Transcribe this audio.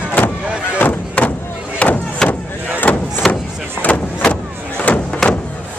Good, good.